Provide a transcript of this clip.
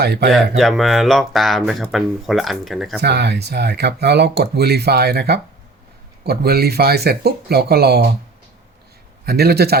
ส่ไป อย่า อะครับ อย่ามาลอกตามนะครับ มันคนละอันกันนะครับ ใช่ใช่ครับ แล้วเรากด verify นะครับ กด verify เสร็จปุ๊บ เราก็รอ อันนี้เราจะจ่าย